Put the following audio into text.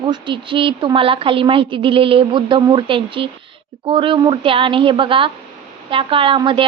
गोष्टीची तुम्हाला खाली माहिती दिलेली आहे बुद्ध मूर्त्यांची, कोरीव मूर्त्या. आणि हे बघा, त्या काळामध्ये.